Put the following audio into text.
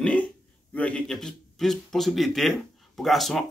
Yo wè gen plis posibilite pou gason.